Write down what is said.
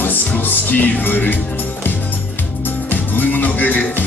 Московские дворы. Вы много лет.